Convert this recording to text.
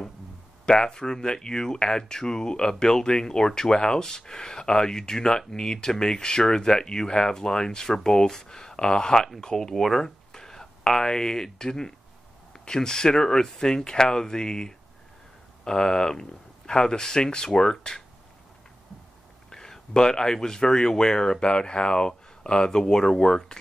Bathroom that you add to a building or to a house. You do not need to make sure that you have lines for both hot and cold water. I didn't consider or think how the sinks worked, but I was very aware about how the water worked.